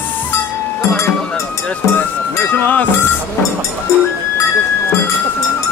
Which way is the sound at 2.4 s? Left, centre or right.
Left.